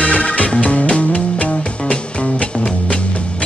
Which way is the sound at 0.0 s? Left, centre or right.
Left.